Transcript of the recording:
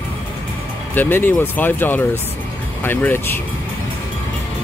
The mini was $5. I'm rich.